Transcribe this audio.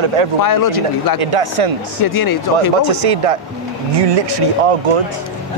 Of everyone biologically, like in that sense. Yeah, DNA. Okay, but to say that you literally are God.